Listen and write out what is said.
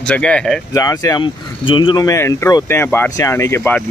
जगह है जहाँ से हम झुंझुनू में एंटर होते हैं बाहर से आने के बाद।